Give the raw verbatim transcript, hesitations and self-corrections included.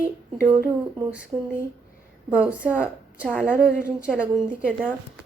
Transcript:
Door మూసుకుంది? బహుశా చాలా రోజుల నుంచి అలాగుంది కదా.